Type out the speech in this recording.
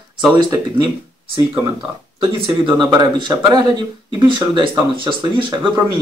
залиште під ним свій коментар. Тоді це відео набере більше переглядів і більше людей стануть щасливіше, випромінювати.